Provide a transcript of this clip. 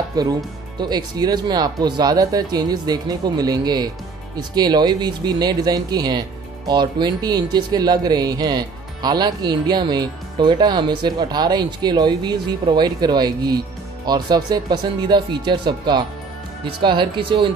करूँ तो एक्सटीरियर्स में आपको ज़्यादातर चेंजेस देखने को मिलेंगे। इसके एलॉय व्हील्स भी नए डिज़ाइन के हैं और 20 इंचेस के लग रहे हैं। हालांकि इंडिया में टोयोटा हमें सिर्फ 18 इंच के एलॉय व्हील्स ही प्रोवाइड करवाएगी। और सबसे पसंदीदा फीचर सबका, जिसका हर किसी को।